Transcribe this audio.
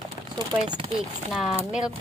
Super Sticks na milk.